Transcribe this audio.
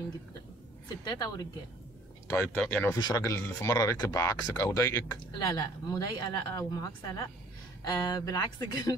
جدا، ستات أو رجاله. طيب يعني مفيش راجل في مرة ركب عكسك أو ضايقك؟ لا لا، مضايقه لا، أو معاكسة لا. بالعكس كان.